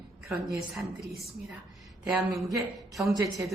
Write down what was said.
그런 예산들이 있습니다. 대한민국의 경제제도.